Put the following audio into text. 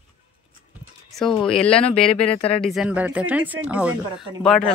So ಎಲ್ಲಾನು ಬೇರೆ ಬೇರೆ ಥರ ಡಿಸೈನ್ ಬರುತ್ತೆ ಫ್ರೆಂಡ್ಸ್. ಹೌದು, ಬಾರ್ಡರ್.